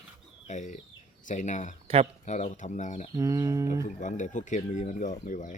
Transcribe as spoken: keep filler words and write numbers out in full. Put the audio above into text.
ไอ้ใส่นา ครับ ถ้าเราทำนาน่ะ อืม เราพึ่งหวังแต่พวกเคมีมันก็ไม่ไหว